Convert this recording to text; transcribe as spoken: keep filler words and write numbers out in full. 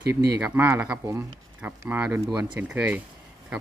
คลิปนี้กลับมาแล้วครับผมครับมาด่วนๆเช่นเคยครับ